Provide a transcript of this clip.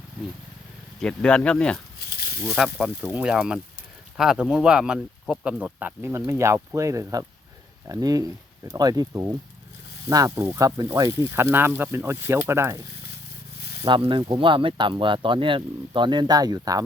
นี่7 เดือนครับเนี่ย ดูครับความสูงยาวมัน ถ้าสมมุติว่ามันครบกำหนดตัดนี่มันไม่ยาวเพื้ยเลยครับ อันนี้เป็นอ้อยที่สูง น่าปลูกครับ เป็นอ้อยที่คั้นน้ำครับ เป็นอ้อยเคี้ยวก็ได้ ลำหนึ่งผมว่าไม่ต่ำกว่าตอนนี้ได้อยู่3